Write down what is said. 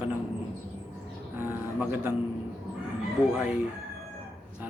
Ng magandang buhay.